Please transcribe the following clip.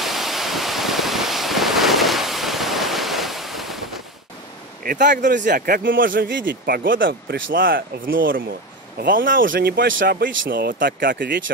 Итак, друзья, как мы можем видеть, погода пришла в норму. Волна уже не больше обычного, так как вечер.